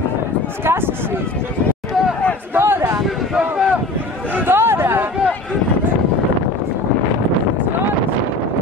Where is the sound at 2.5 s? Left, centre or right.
Right.